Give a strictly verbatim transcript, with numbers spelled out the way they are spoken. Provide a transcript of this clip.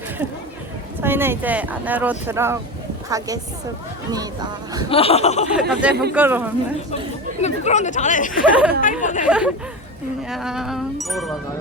저희는 이제 안으로 들어가겠습니다. 갑자기 부끄러웠네. 근데 부끄러운데 잘해. 할 뻔해. 안녕.